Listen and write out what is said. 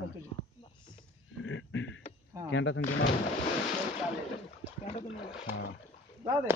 तुझे. कॅन्डातून घे मारून. कॅन्डातून. हा. जाऊ दे.